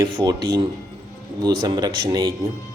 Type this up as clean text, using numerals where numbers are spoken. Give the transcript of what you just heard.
14 భూ సంరక్షణ యజ్ఞం.